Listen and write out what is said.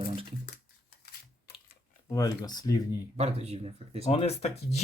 Rączki. Weź go, sliwnij. Bardzo dziwne faktycznie. On jest taki.